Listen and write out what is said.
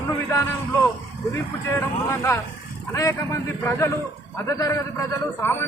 పన్ను విధానంలో కుదింపు చేయడం మూలంగా అనేక మంది ప్రజలు, మధ్యతరగతి ప్రజలు, సామాన్య.